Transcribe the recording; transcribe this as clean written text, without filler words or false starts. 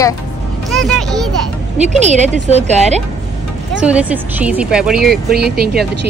Here. Eat it. You can eat it. Does it look good? So this is cheesy bread. What are you thinking of the cheese?